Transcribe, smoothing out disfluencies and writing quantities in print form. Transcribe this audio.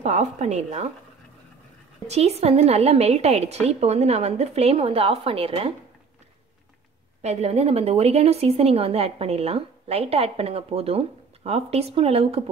இப்போ ஆஃப் பண்ணிடலாம். சீஸ் வந்து நல்லா மெல்ட் ஆகிடுச்சு. இப்போ வந்து நான் வந்து ஃப்ளேமை வந்து ஆஃப் பண்ணிடுறேன். இப்போ இதில் வந்து நம்ம இந்த ஒரிகானோ சீசனிங்கை வந்து ஆட் பண்ணிடலாம். லைட்டாக ஆட் பண்ணுங்கள் போதும். 1/2 டீஸ்பூன் அளவுக்கு.